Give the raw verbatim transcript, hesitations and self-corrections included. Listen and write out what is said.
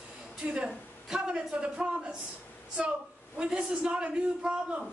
to the covenants of the promise. So well, this is not a new problem.